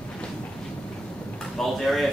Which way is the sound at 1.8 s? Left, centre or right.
Centre.